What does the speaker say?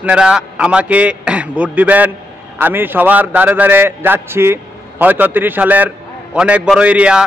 আপনারা আমাকে ভোট দিবেন। আমি সবার দ্বারে দ্বারে যাচ্ছি, হয়তো ত্রিশালের অনেক বড় এরিয়া।